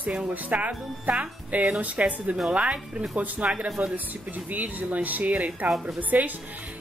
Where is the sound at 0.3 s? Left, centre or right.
Right.